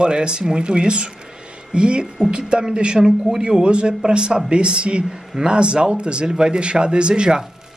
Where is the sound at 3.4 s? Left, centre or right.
Right.